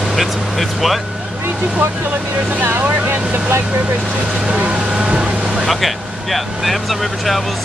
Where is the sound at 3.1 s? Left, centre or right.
Right.